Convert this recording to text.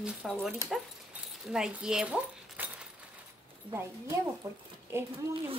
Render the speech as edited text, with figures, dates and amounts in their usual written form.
Mi favorita. La llevo. La llevo porque es muy